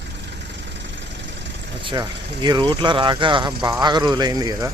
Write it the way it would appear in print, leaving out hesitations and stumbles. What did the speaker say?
అచ్చా, ఈ రూట్లో రాక బాగా రోజులైంది కదా.